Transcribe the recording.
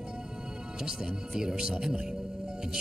Just then, Theodore saw Emily, and